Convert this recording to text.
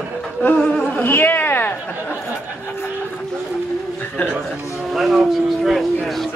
Yeah. Let off some stress now.